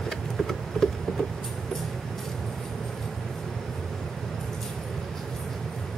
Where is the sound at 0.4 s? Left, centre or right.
Centre.